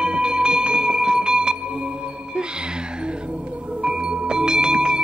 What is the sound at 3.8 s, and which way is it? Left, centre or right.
Music, right.